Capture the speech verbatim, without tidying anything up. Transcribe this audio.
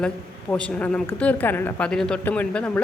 പോർഷനാണ് നമുക്ക് തീർക്കാനുള്ളത്. അപ്പോൾ അതിന് തൊട്ട് മുൻപ് നമ്മൾ.